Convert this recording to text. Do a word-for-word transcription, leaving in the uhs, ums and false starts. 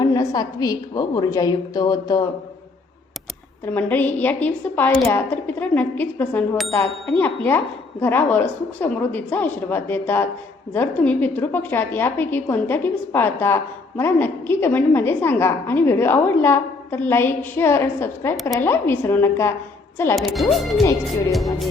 अन्न सात्विक व ऊर्जायुक्त होतं. तर मंडळी, या टिप्स पाळल्या तर पित्र नक्कीच प्रसन्न होतात आणि आपल्या घरावर सुख समृद्धीचा आशीर्वाद देतात. जर तुम्ही पितृपक्षात यापैकी कोणत्या टिप्स पाळता, मला नक्की कमेंटमध्ये सांगा आणि व्हिडिओ आवडला तर लाईक, शेअर आणि सबस्क्राईब करायला विसरू नका. चला, भेटू नेक्स्ट व्हिडिओमध्ये.